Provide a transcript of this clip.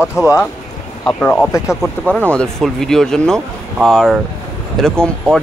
অথবা আপনারা অপেক্ষা করতে পারেন আমাদের ফুল ভিডিওর জন্য। আর এরকম।